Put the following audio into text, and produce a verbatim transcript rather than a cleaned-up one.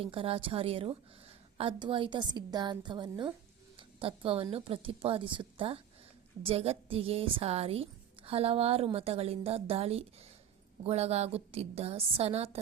ಶಂಕರಾಚಾರ್ಯರು ಅದ್ವೈತ ಸಿದ್ಧಾಂತವನ್ನು ತತ್ವವನ್ನು ಪ್ರತಿಪಾದಿಸುತ್ತಾ ಜಗತ್ತಿಗೆ ಸಾರಿ ಹಲವಾರು ಮತಗಳಿಂದ ದಾಳಿಗೊಳಗಾಗುತ್ತಿದ್ದ ಸನಾತನ.